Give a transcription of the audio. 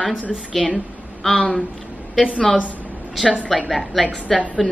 Onto the skin. It smells just like that, like